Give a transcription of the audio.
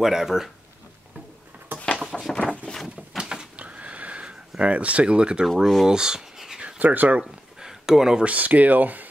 Whatever. Alright, let's take a look at the rules. Starts out going over scale.